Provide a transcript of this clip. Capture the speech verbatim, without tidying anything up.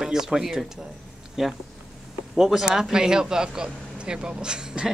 But you're pointing to. Weird, like. Yeah. What was happening? Well, Might help that I've got hair bubbles.